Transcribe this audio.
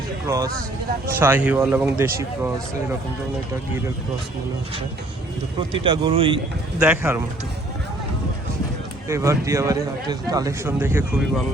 Cross, Sahiwal এবং দেশি cross, এরকম যেমন এটা গিরের ক্রস মনে হচ্ছে। কিন্তু প্রতিটা গরুই দেখার মতো। এবার দিয়াবাড়ি হাটের কালেকশন দেখে খুবই ভালো।